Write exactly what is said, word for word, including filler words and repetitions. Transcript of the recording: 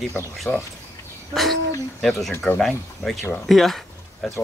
Die heeft hem geslacht. Net als een konijn, weet je wel. Ja. Het was